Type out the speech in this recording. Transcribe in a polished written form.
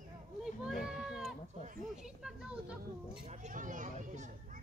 Libore, můžu jít pak do útoku?